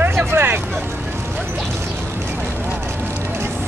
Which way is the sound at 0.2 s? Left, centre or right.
Right.